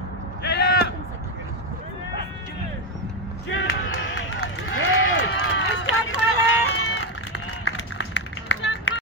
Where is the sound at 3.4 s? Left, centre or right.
Left.